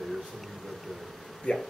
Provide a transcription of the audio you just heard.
Or something about the. Yeah.